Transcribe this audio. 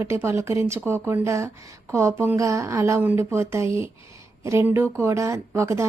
పలకరించుకోకుండా కోపంగా అలా ఉండిపోతాయి. రెండూ కూడా ఒకదాని.